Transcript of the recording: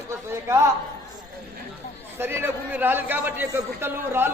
సరైన భూమి రాలేదు కాబట్టి యొక్క గుట్టలు రాళ్ళు.